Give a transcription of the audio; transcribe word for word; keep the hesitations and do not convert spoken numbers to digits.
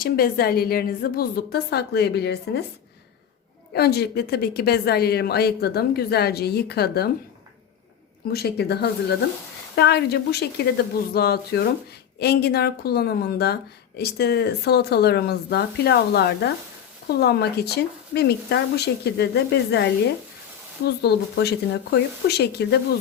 Için bezelyelerinizi buzlukta saklayabilirsiniz. Öncelikle tabii ki bezelyelerimi ayıkladım. Güzelce yıkadım. Bu şekilde hazırladım. Ve ayrıca bu şekilde de buzluğa atıyorum. Enginar kullanımında, işte salatalarımızda, pilavlarda kullanmak için bir miktar bu şekilde de bezelye buzdolabı poşetine koyup bu şekilde buzluğa